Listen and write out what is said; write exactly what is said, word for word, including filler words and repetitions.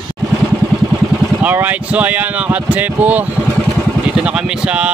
Alright, so ayan mga katepo, dito na kami sa